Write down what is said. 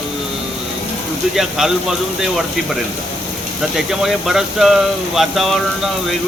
पृथ्वीच्या खालपासून ते वरतीपर्यंत. तर त्याच्यामुळे बरंचसं वातावरण.